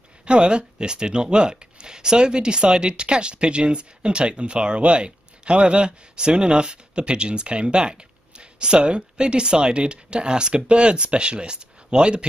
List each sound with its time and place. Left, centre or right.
0.2 s speech: right